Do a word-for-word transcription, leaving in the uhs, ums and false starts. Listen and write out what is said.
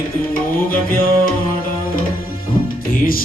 ಹೋಗಬ್ಯಾಡ. ದೇಶ.